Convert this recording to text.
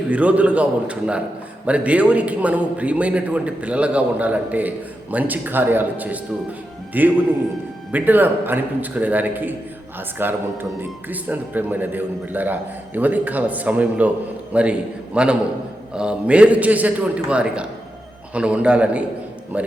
విరోధులుగా ఉంటున్నారు. మరి దేవునికి మనము ప్రియమైనటువంటి పిల్లలుగా ఉండాలంటే మంచి కార్యాలు చేస్తూ దేవుని బిడ్డలు అనిపించుకునేదానికి ఆస్కారం ఉంటుంది. క్రీస్తునందు ప్రియమైన దేవుని బిడ్డలారా, ఈ ఉదయకాల సమయంలో మరి మనము మేలు చేసేటువంటి వారిగా మనం ఉండాలని మరి.